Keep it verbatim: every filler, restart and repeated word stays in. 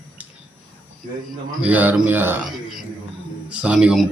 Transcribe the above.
மிக அருமையாக சாமி கும்பிட்டு.